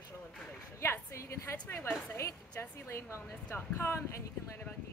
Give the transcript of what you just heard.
Information. Yes, so you can head to my website, jessilanewellness.com, and you can learn about the